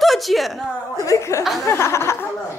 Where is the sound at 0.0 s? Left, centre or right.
Centre.